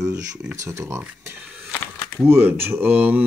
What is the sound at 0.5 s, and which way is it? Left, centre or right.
Speech, right.